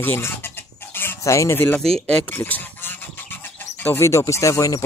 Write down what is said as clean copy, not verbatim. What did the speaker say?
Γίνει. Θα είναι δηλαδή έκπληξη. Το βίντεο πιστεύω είναι.